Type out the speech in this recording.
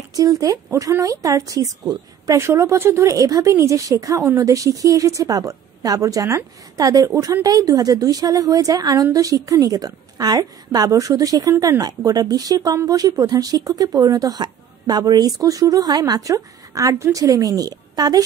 চিলতে ওঠানোই তার স্কুল। প্রায় 16 বছর ধরে এভাবে নিজের শেখা অন্যদের শিখিয়ে এসেছে বাবর। বাবর জানান, তাদের উঠানটাই 2002 সালে হয়ে যায় আনন্দ শিক্ষা নিকেতন। আর বাবর শুধু সেখানকার নয়, গোটা বিশ্বের কমবয়সী প্রধান শিক্ষকে পরিণত হয়। বাবরের স্কুল শুরু হয় মাত্র 8 জন ছেলে মেয়ে নিয়ে। তাদের।